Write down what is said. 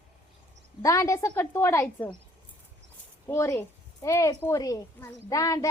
दांड्या सकट तोडायचं. पोरे, ए पोरे, दांड्या.